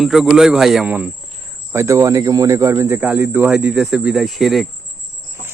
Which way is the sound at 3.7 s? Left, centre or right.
Centre.